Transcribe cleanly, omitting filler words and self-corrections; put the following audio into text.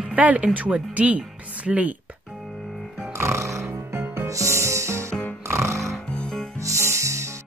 Fell into a deep sleep.